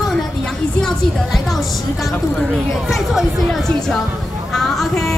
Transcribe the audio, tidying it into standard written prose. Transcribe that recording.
后呢，李阳一定要记得来到石冈度度蜜月，再做一次热气球。好，OK。